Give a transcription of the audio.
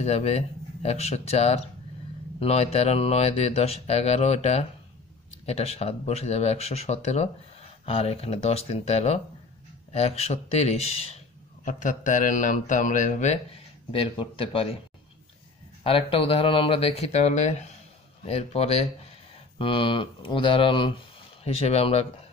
যাবে 104, 9 13, 9 2 10 11, এটা 7 বসে যাবে 117, আর এখানে 10 3 13, 130। অর্থাৎ 13-এর নামতা আমরা এভাবে বের করতে পারি। আর একটা উদাহরণ আমরা দেখি তাহলে। এরপরে উদাহরণ হিসেবে আমরা।